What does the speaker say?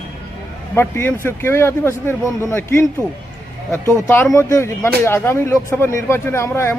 বা টিএমসি কেউই আদিবাসীদের বন্ধু নয়। কিন্তু তো তার মধ্যে মানে আগামী লোকসভা নির্বাচনে আমরা।